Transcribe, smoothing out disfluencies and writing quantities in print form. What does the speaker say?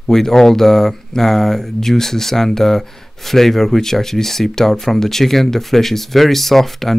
with all the juices and the flavor which actually seeped out from the chicken. The flesh is very soft and